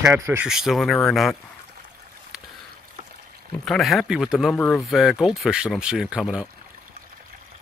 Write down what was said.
Catfish are still in there or not. I'm kind of happy with the number of goldfish that I'm seeing coming up.